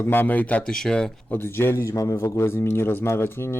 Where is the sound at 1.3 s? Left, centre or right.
Left.